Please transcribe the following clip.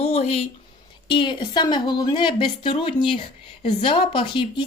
Вологий і саме головне, без сторонніх запахів і.